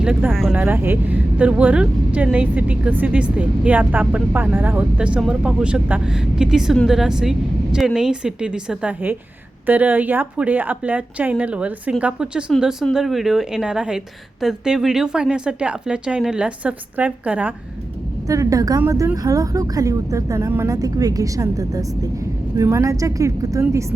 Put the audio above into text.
झलक दाखवणार आहे. तर वरून चेन्नई सिटी कशी दिसते हे आता आपण पाहणार आहोत. तर समोर पाहू शकता किती सुंदर अशी चेन्नई सिटी दिसत आहे. तर यापुढे आपल्या चॅनलवर सिंगापूरचे सुंदर सुंदर व्हिडिओ येणार आहेत, तर ते व्हिडिओ पाहण्यासाठी आपल्या चॅनलला सबस्क्राईब करा. तर ढगामधून हळूहळू खाली उतरताना मनात एक वेगळी शांतता असते. विमानाच्या खिडकीतून.